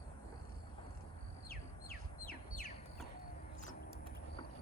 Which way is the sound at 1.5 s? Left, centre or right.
Left.